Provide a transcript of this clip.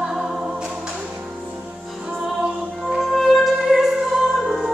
How good is the